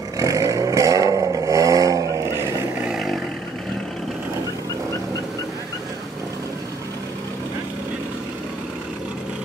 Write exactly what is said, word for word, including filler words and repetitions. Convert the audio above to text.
(no speech)